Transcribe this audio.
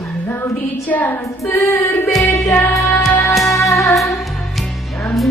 Walau di jalan berbeda.